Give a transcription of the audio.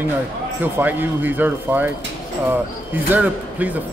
He'll fight you. He's there to fight. He's there to please the